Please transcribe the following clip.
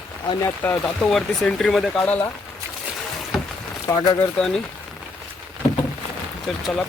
आणि आता जातो वरती सेंट्रीमध्ये काढायला, पागा करतो आणि तर चला.